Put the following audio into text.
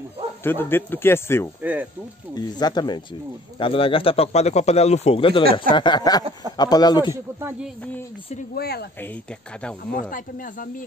Tudo dentro do que é seu. É, tudo, tudo. Exatamente. Tudo. A dona Graça tá preocupada com a panela no fogo, né, dona Graça? A panela no que? Chico, tanto de siriguela. Eita, é cada uma. Mostrar aí pra minhas amigas.